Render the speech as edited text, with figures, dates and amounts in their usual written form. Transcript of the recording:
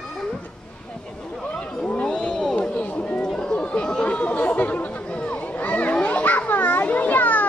メガもあるよ。